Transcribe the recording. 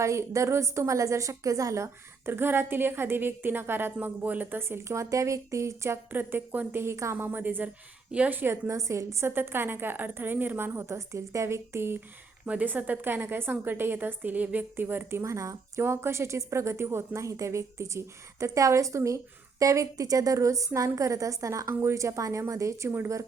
दररोज तुम्हाला जर शक्य झालं तर घरातील एखादी व्यक्ती नकारात्मक बोलत असेल किंवा त्या व्यक्तीच्या प्रत्येक कोणत्याही कामामध्ये जर यश येत नसेल, सतत काय ना काय अडथळे निर्माण होत असतील, त्या व्यक्तीमध्ये सतत काय ना काय संकटे येत असतील व्यक्तीवरती म्हणा किंवा कशाचीच प्रगती होत नाही त्या व्यक्तीची, तर त्यावेळेस तुम्ही त्या व्यक्तीच्या दररोज स्नान करत असताना आंघोळीच्या पाण्यामध्ये चिमूटभर.